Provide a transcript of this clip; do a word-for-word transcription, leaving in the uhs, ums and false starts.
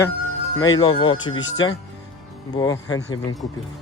Mailowo oczywiście, bo chętnie bym kupił.